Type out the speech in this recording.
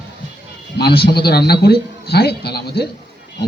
মানসম্মত রান্না করে খাই, তাহলে আমাদের।